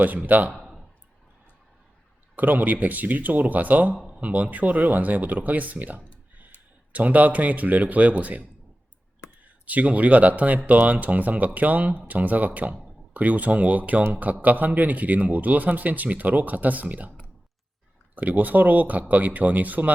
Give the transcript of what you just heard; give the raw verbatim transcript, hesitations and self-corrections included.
것입니다. 그럼 우리 백십일 쪽으로 가서 한번 표를 완성해 보도록 하겠습니다. 정다각형의 둘레를 구해보세요. 지금 우리가 나타냈던 정삼각형, 정사각형, 그리고 정오각형 각각 한 변의 길이는 모두 삼 센티미터로 같았습니다. 그리고 서로 각각의 변의 수만